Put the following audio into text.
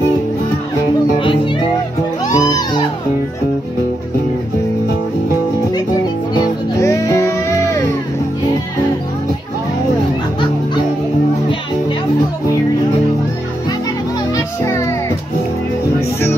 Hey!